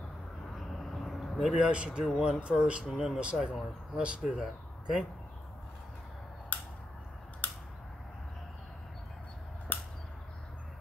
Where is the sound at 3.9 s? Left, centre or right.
Centre.